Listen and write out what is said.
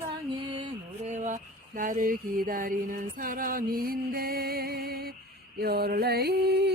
사랑의 노래와 나를 기다리는 사람인데 요럴레이.